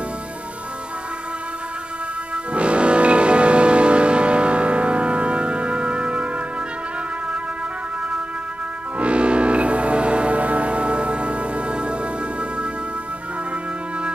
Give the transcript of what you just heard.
(no speech)